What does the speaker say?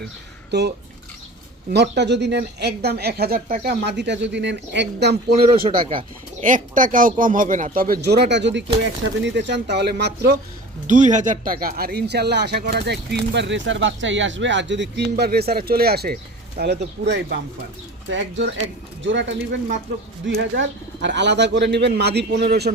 তো নটটা যদি নেন একদম 1000 টাকা, মাদিটা যদি নেন একদম 1500 টাকা, এক টাকাও কম হবে না। তবে জোড়াটা যদি কেউ একসাথে নিতে চান তাহলে মাত্র 2000 টাকা। আর ইনশাল্লাহ আশা করা যায় ক্রিমবার রেসার বাচ্চাই আসবে। আর যদি ক্রিমবার রেসার চলে আসে তাহলে তো পুরাই বাম্পার। তো এক জোড়াটা নেবেন মাত্র 2000, আর আলাদা করে নেবেন মাদি 1500।